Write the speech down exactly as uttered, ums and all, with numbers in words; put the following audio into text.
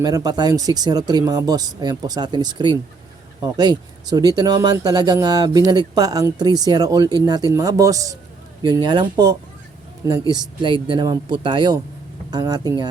Meron pa tayong six zero three mga boss. Ayan po sa ating screen. Okay. So dito naman talagang uh, binalik pa ang three zero all in natin mga boss. Yun nga lang po, nag-slide na naman po tayo. Ang ating uh,